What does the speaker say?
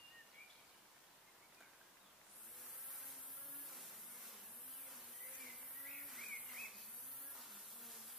(no speech)